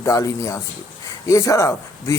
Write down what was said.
ডালি নিয়ে আসবে। এছাড়াও।